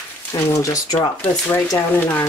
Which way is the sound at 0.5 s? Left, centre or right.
Left.